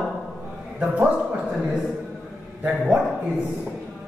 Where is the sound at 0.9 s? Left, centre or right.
Centre.